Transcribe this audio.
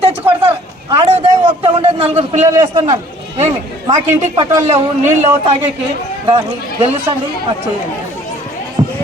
తెచ్చి కొడతారు. ఆడదే ఒకటే ఉండేది, నలుగురు పిల్లలు వేసుకున్నాను. ఏమి మాకు ఇంటికి పట్టాలు లేవు, నీళ్ళు లేవు తాగేకి. గెలుసండి, మాకు చేయండి.